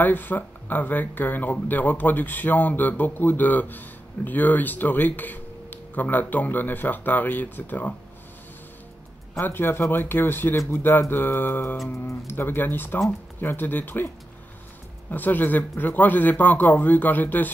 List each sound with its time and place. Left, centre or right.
0.0 s speech: left
9.4 s speech: left
11.8 s speech: centre
12.3 s speech: left
15.0 s speech: left